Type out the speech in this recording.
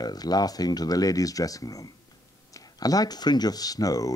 Laughing to the ladies' dressing room. A light fringe of snow.